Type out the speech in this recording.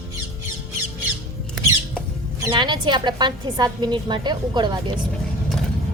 અને આને છે આપણે 5થી 7 મિનિટ માટે ઉકળવા દેશું.